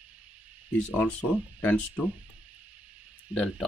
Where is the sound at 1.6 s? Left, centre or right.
Left.